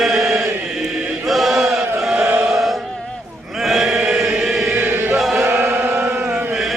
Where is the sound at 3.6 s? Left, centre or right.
Centre.